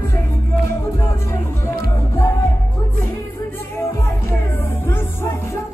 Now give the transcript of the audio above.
Put your hands in the air like this.